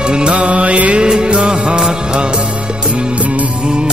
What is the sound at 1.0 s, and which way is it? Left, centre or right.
Music, right.